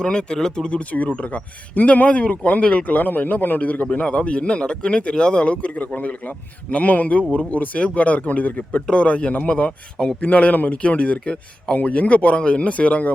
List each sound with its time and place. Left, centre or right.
0.0 s speech: left
0.8 s speech: left
2.8 s speech: left
8.9 s speech: left